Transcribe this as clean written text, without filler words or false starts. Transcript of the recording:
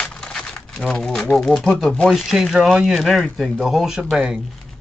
You know, we'll put the voice changer on you and everything, the whole shebang.